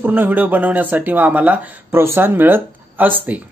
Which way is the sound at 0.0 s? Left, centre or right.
Right.